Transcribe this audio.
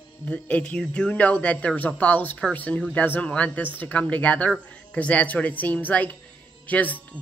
If you do know that there's a false person who doesn't want this to come together, because that's what it seems like, just